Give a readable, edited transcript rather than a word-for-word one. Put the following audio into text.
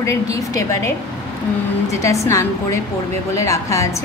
Gift এবারে যেটা স্নান করে পরবে বলে রাখা আছে।